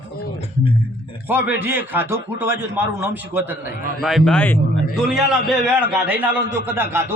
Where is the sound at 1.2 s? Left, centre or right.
Centre.